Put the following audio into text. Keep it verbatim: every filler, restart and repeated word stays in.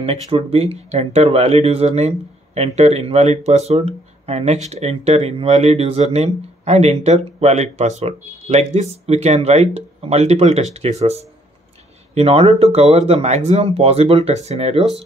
Next would be enter valid username, enter invalid password, and next enter invalid username and enter valid password. Like this, we can write multiple test cases. In order to cover the maximum possible test scenarios,